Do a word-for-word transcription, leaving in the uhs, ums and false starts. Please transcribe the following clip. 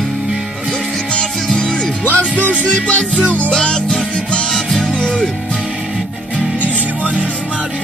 Воздушный поцелуй, воздушный поцелуй, воздушный поцелуй. Ничего не значит.